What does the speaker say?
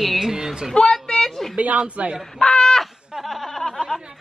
What, bitch? Beyonce. Ah!